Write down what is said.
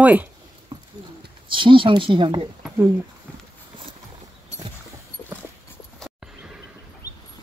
味，清香清香的。嗯。